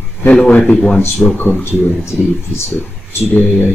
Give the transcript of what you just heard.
Hello everyone, welcome to NTD Physics. Today I